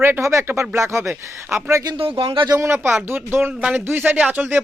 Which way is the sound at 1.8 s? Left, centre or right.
Right.